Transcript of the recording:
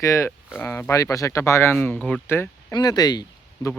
বাড়ির পাশে একটা বাগান ঘুরতে, এমনিতেই দুপুর।